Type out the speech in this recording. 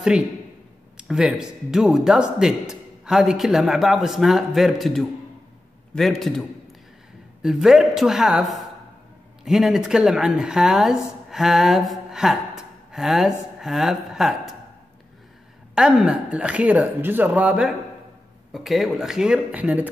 3 verbs: do، does، did. هذه كلها مع بعض اسمها verb to do، verb to do. ال verb to have هنا نتكلم عن has، have، had، has، have، had. اما الأخيرة، الجزء الرابع، okay، والأخير إحنا.